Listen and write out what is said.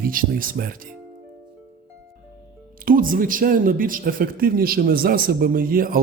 Вічної смерті. Тут, звичайно, більш ефективнішими засобами є.